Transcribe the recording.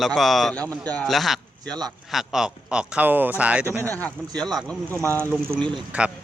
แล้วก็ เสร็จแล้วมันจะ แล้วหัก เสียหลัก หักออกเข้าซ้ายถูกไหม ไม่ได้หักมันเสียหลักแล้วมันก็มาลงตรงนี้เลย ครับ